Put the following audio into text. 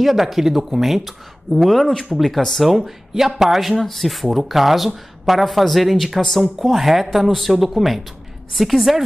Daquele documento, o ano de publicação e a página, se for o caso, para fazer a indicação correta no seu documento. Se quiser